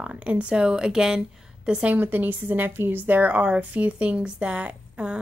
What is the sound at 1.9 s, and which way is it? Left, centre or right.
Speech, right.